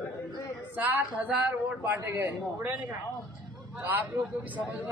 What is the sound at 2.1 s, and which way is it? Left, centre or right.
Speech, right.